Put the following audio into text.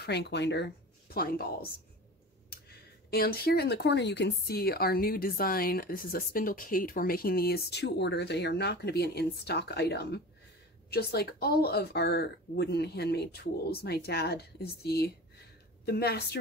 Crank winder, plying balls. And here in the corner you can see our new design. This is a Spindlecate. We're making these to order. They are not going to be an in-stock item. Just like all of our wooden handmade tools, my dad is the master.